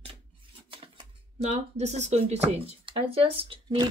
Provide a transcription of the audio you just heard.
Now this is going to change. I just need